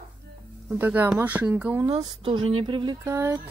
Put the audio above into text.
Вот такая машинка у нас тоже не привлекает.